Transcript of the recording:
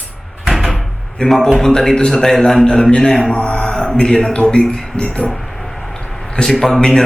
Yung mga pupunta dito sa Thailand, alam niyo na yung mga bilihan ng tubig dito. Kasi pag mineral